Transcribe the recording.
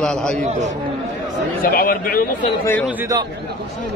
على الحبيب ده. 47 ونص الفيروزي ده.